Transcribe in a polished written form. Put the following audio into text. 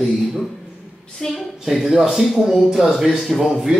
Ter ido. Sim. Você entendeu? Assim como outras vezes que vão vir.